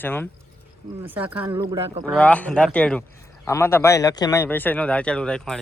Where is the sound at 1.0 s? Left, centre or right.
Centre.